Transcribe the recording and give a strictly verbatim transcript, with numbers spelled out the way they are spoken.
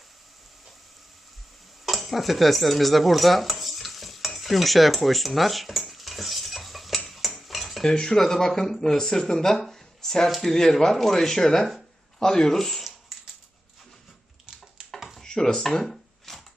Patateslerimiz de burada yumuşaya koysunlar. Şurada bakın sırtında sert bir yer var. Orayı şöyle alıyoruz. Şurasını.